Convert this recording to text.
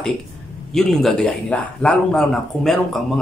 Yun yung gagayahin nila. Lalong-lalo na kung meron kang mga